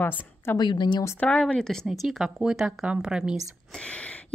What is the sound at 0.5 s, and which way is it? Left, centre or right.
Speech, left.